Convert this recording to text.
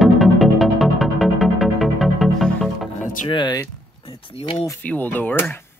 That's right, it's the old fuel door.